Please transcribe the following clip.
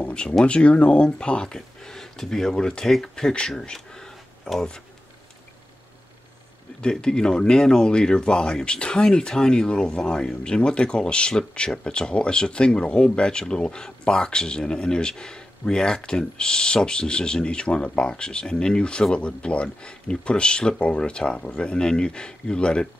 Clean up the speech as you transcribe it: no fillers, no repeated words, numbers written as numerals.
So once you're in your own pocket, to be able to take pictures of the nanoliter volumes, tiny, tiny little volumes, in what they call a slip chip. It's a thing with a whole batch of little boxes in it, and there's reactant substances in each one of the boxes. And then you fill it with blood, and you put a slip over the top of it, and then you let it